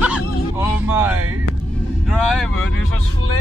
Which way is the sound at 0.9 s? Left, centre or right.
Centre.